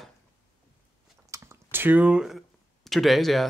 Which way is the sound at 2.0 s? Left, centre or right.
Centre.